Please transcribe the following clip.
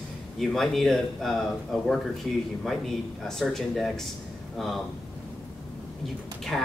You might need a worker queue. You might need a search index. You cache.